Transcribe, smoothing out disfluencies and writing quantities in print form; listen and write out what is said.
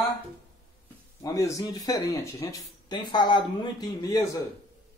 Uma mesinha diferente. A gente tem falado muito em mesa.